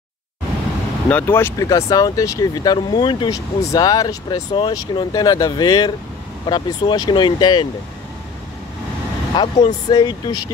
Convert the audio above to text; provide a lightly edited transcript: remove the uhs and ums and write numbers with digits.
Na tua explicação tens que evitar muito usar expressões que não têm nada a ver para pessoas que não entendem. Há conceitos que